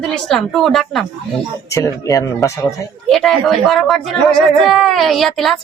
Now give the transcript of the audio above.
ইসলাম, two ডাক নাম। ছেলের বাসা কোথায়? এটা ওই অরিজিনাল বাসা হচ্ছে ইয়াতে।